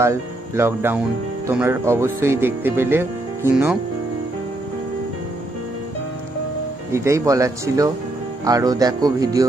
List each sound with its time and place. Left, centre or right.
0.0 s speech: centre
6.9 s speech: centre